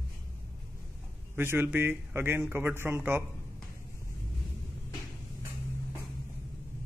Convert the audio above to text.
which will be again covered from top.